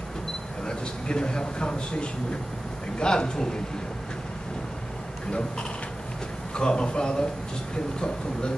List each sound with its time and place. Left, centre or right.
0.7 s a man's voice: left
6.5 s speech: left